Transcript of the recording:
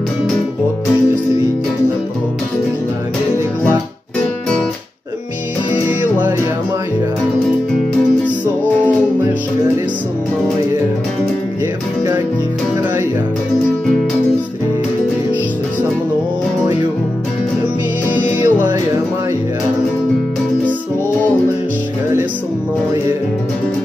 Вот уж действительно пропасть между нами легла. Милая моя, солнышко лесное, где, в каких краях встретишься со мною, милая моя, солнышко лесное?